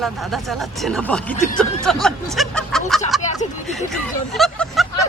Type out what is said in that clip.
দাদা চালাচ্ছে না, বাকি দুজন চালাচ্ছে। খুব চাপে আছে দুই দিকে দুজন।